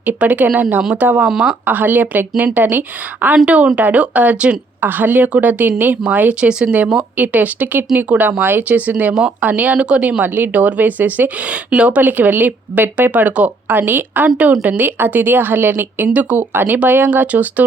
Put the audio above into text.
ఇప్పటికైనా నమ్ముతావా అమ్మ అహల్య ప్రెగ్నెంట్ అని అంటూ ఉంటాడు అర్జున్. అహల్య కూడా దీన్ని మాయ చేసిందేమో, ఈ టెస్ట్ కిట్ని కూడా మాయ చేసిందేమో అని అనుకొని మళ్ళీ డోర్ వేసేసి లోపలికి వెళ్ళి బెడ్పై పడుకో అని అంటూ ఉంటుంది అతిథి అహల్యని. ఎందుకు అని భయంగా చూస్తూ.